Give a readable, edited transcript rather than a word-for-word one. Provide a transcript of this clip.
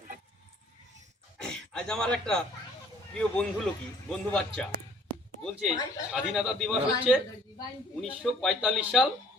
আজ আমার একটা প্রিয় বন্ধু লোকি, বন্ধু বাচ্চা বলছে স্বাধীনতা দিবস হচ্ছে 1945 সাল।